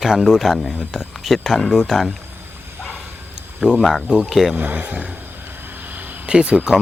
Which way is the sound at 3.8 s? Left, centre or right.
Centre.